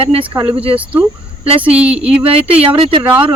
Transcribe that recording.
Awareness కలుగు చేస్తూ, plus ఇవైతే ఎవరైతే రారో.